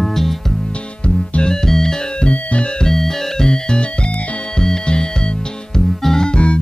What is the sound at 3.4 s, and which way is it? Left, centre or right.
Music, left.